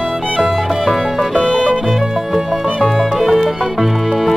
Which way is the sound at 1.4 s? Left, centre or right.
Left.